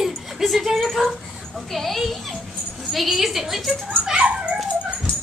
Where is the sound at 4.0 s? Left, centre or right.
Right.